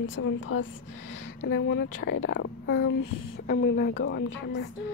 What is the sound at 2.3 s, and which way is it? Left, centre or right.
Speech, left.